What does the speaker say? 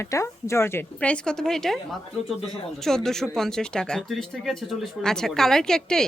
একটা georgette. Price কত ভাই এটা? মাত্র 1450। 1450 টাকা। 36 থেকে 46 পর্যন্ত। আচ্ছা, কালার কি একটাই?